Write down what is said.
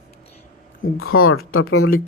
ঘর। তারপর আমরা লিখতে